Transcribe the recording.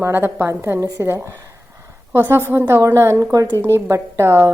ಮಾಡೋದಪ್ಪ ಅಂತ ಅನ್ನಿಸ್ತಿದೆ. ಹೊಸ ಫೋನ್ ತೊಗೊಳ್ಳೋಣ ಅಂದ್ಕೊಳ್ತೀನಿ, ಬಟ್.